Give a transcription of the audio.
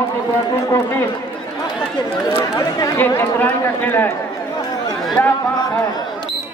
बेहतरीन कोशिश, ये चतुराई का खेल है, क्या बात है।